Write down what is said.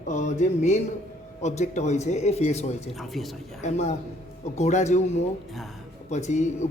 જે main object હોય છે એ ફેસ હોય છે. હા, ફેસ હોય છે. એમાં ઘોડા જેવું મોં, પછી.